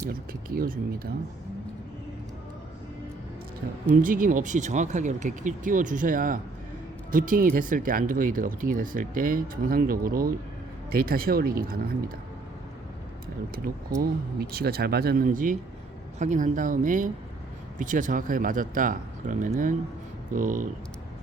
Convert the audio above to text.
이렇게 끼워줍니다. 자, 움직임 없이 정확하게 이렇게 끼워 주셔야 부팅이 됐을 때, 안드로이드가 부팅이 됐을 때 정상적으로 데이터 sharing이 가능합니다. 자, 이렇게 놓고 위치가 잘 맞았는지 확인한 다음에 위치가 정확하게 맞았다 그러면은 요